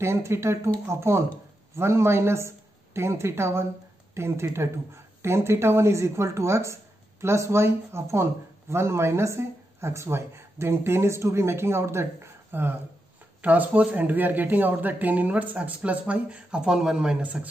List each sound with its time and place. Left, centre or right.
0.0 s speech: right
13.4 s speech: right